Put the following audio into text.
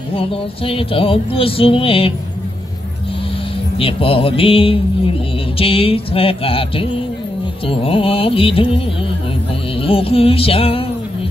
我到在这个送哎，你保命弄这才干真做里头我故乡。